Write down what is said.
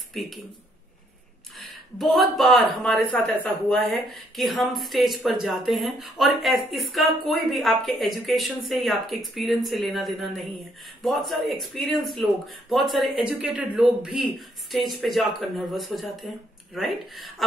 Speaking. बहुत बार हमारे साथ ऐसा हुआ है कि हम स्टेज पर जाते हैं और इसका कोई भी आपके एजुकेशन से या आपके एक्सपीरियंस से लेना देना नहीं है। बहुत सारे एक्सपीरियंस लोग, बहुत सारे एजुकेटेड लोग भी स्टेज पे जाकर नर्वस हो जाते हैं, राइट?